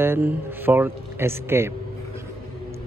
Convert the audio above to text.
Ford Escape.